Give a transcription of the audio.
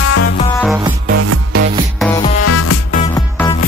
(no speech)